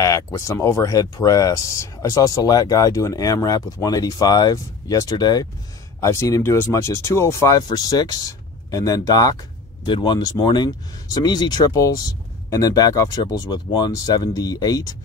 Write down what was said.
Back with some overhead press. I saw Silat guy do an AMRAP with 185 yesterday. I've seen him do as much as 205 for 6, and then Doc did one this morning. Some easy triples, and then back off triples with 178.